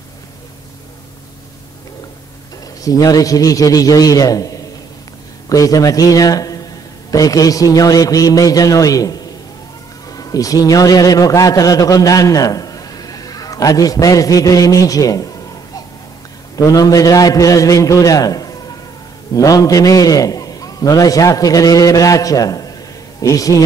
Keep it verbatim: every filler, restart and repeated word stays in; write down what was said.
Il Signore ci dice di gioire questa mattina perché il Signore è qui in mezzo a noi. Il Signore ha revocato la tua condanna, ha disperso i tuoi nemici. Tu non vedrai più la sventura. Non temere, non lasciarti cadere le braccia. Il Signore